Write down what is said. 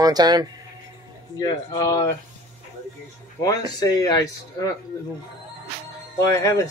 Long time? Yeah, I want to say I haven't.